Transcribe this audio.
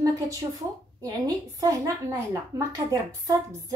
كما كتشوفوا يعني سهلة مهله، مقادير بساط بزاف.